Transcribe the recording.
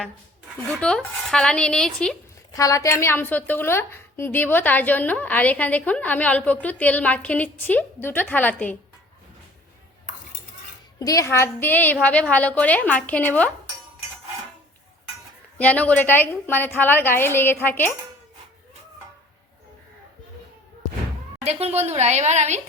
দুটো থালা নিয়ে নিয়েছি, থালাতে আমি আমসত্ত্বগুলো দিব তার জন্য। আর এখানে দেখুন আমি অল্প একটু তেল মাখিয়ে নিচ্ছি দুটো থালাতে, দিয়ে হাত দিয়ে এইভাবে ভালো করে মাখিয়ে নেব যেন গোলেটাই মানে থালার গায়ে লেগে থাকে। দেখুন বন্ধুরা, এবার আমি